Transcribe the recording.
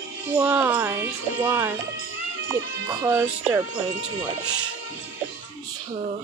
Why? Why? Because they're playing too much. So.